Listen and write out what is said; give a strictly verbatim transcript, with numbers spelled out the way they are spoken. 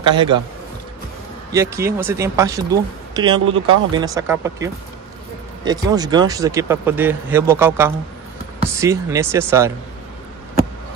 Carregar. E aqui você tem parte do triângulo do carro, bem nessa capa aqui. E aqui uns ganchos aqui para poder rebocar o carro se necessário.